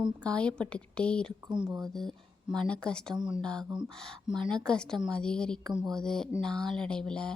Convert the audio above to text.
காயப்பட்டுக்கிட்டே இருக்கும்போது மன கஷ்டம் உண்டாகும். மன கஷ்டம் அதிகரிக்கும் போது நாளடைவில்.